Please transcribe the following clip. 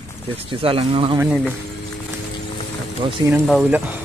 Just സ്ഥലം കാണാൻ തന്നെയല്ലേ, അപ്പോൾ സീനുണ്ടാവില്ല.